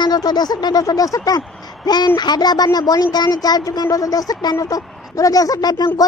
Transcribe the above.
हैं दोस्तों, देख सकते हैं दोस्तों, देख सकते हैं। फिर हैदराबाद में बॉलिंग कराने चल चुके हैं दोस्तों, देख सकते हैं दोस्तों, देख सकते हैं। फिर।